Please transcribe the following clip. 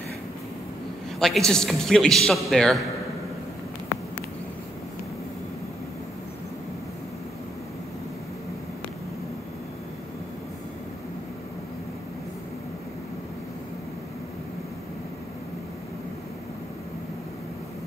Like, it's just completely shut there.